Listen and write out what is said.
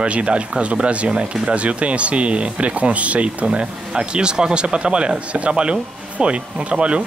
De idade por causa do Brasil, né? Que o Brasil tem esse preconceito, né? Aqui eles colocam você pra trabalhar. Você trabalhou, foi. Não trabalhou,